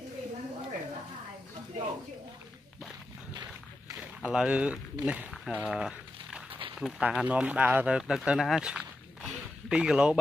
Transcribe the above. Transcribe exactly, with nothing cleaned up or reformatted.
ឥឡូវនេះអឺគ្រូតានាំដើរទៅទៅទៅណាពីរគីឡូ។